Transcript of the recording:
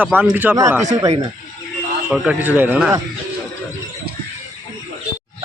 পান কিছু আপনারা? না, কিছুই পাই না। সরকার কিছু দেয় না? না।